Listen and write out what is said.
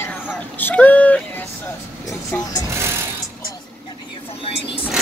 Skirt.